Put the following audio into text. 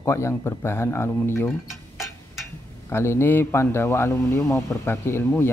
Yang berbahan aluminium. Kali ini Pandawa Aluminium mau berbagi ilmu ya.